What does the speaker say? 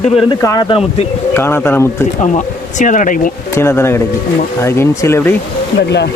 பேர் வந்து காணாத்தன முத்து. காணாத்தன முத்து. ஆமாம், சீனாத்தன கடைக்கு போவோம். சீனாத்தன கடைக்கு. ஆமாம். அதுக்கு இன்சியல் எப்படி? இல்லைங்களா?